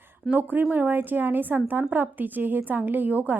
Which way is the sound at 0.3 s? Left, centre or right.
Right.